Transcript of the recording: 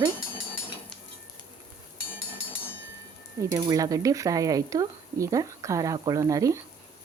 ಇದು ಉಳ್ಳಾಗಡ್ಡಿ ಫ್ರೈ ಆಯಿತು. ಈಗ ಖಾರ ಹಾಕ್ಕೊಳ್ಳೋಣ ರೀ.